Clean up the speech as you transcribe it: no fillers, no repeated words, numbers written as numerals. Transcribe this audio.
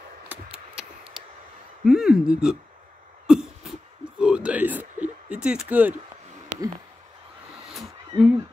Mmm. So tasty. It tastes good.